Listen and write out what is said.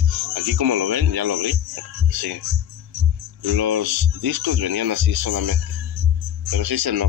Aquí, como lo ven, ya lo abrí. Sí. Los discos venían así solamente, pero sí se nota.